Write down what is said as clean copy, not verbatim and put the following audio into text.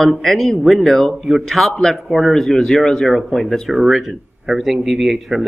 On any window, your top left corner is your 0, 0 point. That's your origin. Everything deviates from